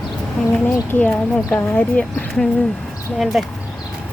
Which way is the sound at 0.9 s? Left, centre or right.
Left.